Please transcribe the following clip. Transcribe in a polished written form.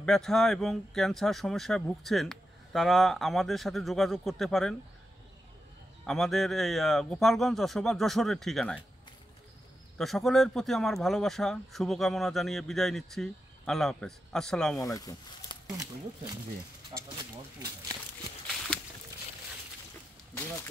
ব্যথা এবং ক্যান্সার সমস্যায় ভুগছেন তারা আমাদের সাথে যোগাযোগ করতে পারেন আমাদের এই গোপালগঞ্জ অথবা যশোরের ঠিকানায়। তো সকলের প্রতি আমার ভালোবাসা, শুভকামনা জানিয়ে বিদায় নিচ্ছি। আল্লাহ হাফেজ, আসসালামু আলাইকুম। জি। ভরপুর।